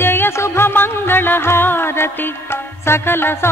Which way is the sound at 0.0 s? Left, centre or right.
Left.